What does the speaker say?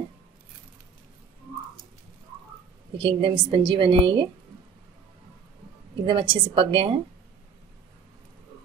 देखिए एकदम स्पंजी बने हैं ये, एकदम अच्छे से पक गए हैं।